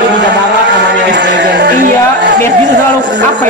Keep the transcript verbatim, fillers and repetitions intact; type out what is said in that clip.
Bisa banget namanya S P G. Iya, B S G itu selalu apa?